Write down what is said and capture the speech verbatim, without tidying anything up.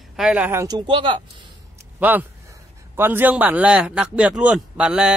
hay là hàng Trung Quốc ạ. Vâng. Còn riêng bản lề đặc biệt luôn, bản lề.